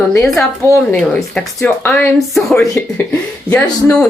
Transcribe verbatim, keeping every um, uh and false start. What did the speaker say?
Не запомнилось, так що I'm sorry. Я ж, ну,